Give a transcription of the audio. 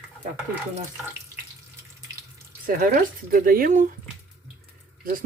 Так, тут у нас все гаразд, додаємо.